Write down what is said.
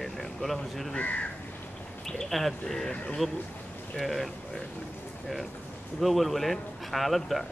Golaha wasiiradu aada uga walwaleen xaaladda.